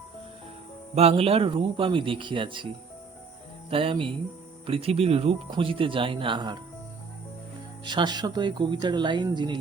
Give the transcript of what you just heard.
বাংলার রূপ আমি দেখিয়াছি, তাই আমি পৃথিবীর রূপ খুঁজিতে যাই না আর। শাশ্বত এই কবিতার লাইন যিনি